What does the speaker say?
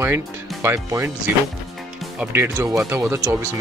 0.5.0 update जो हुआ था वो था 24 मई।